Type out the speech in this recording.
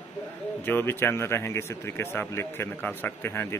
जो भी चैनल रहेंगे इसी तरीके से आप लिख के निकाल सकते हैं जी।